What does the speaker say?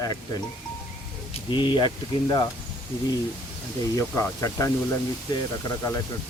Act అని. ఈ act కింద ఇది అంటే ఈ యొక్క చట్టాన్ని ఉల్లంఘిస్తే రకరకాలైనటువంటి.